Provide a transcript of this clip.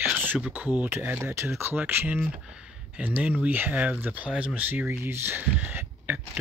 Super cool to add that to the collection. And then we have the Plasma Series Ecto.